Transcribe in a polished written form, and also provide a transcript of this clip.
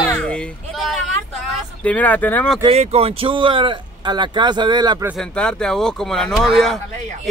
Sí. Sí, mira, tenemos que ir con Sugar a la casa de él a presentarte a vos como la novia.